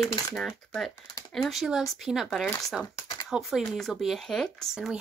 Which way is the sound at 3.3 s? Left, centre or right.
Centre.